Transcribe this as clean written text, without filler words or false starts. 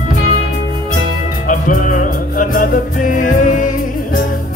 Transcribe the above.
I burn another page.